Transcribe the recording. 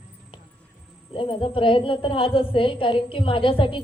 नाही, माझा प्रयत्न तर हाच असेल, कारण की माझ्यासाठी.